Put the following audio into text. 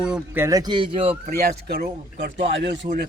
હું પહેલેથી જ પ્રયાસ કરતો આવ્યો છું અને.